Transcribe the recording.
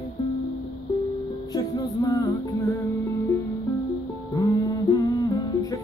Všechno zmáknem.